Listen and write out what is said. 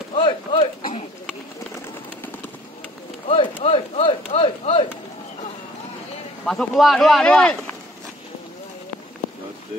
Oi, oi. Oi, oi, oi, oi, oi. Masuk dua, dua, dua.